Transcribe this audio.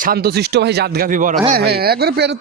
শান্তশিষ্ট ভাই, জাত গাভী বরাবর ভাই। হ্যাঁ হ্যাঁ, একবারে পেটের।